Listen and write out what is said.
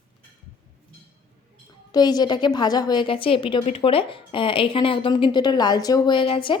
তো এই যেটাকে ভাজা হয়ে গেছে এপিট ওপিট করে, এইখানে একদম কিন্তু এটা লালচেও হয়ে গেছে।